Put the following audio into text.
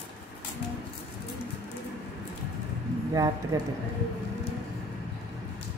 జాగ్రత్తగా తినండి.